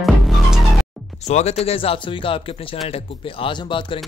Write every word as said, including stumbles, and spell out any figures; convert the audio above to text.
स्वागत है गाइस आप सभी का आपके अपने चैनल टेकबुक पे। आज हम बात करेंगे।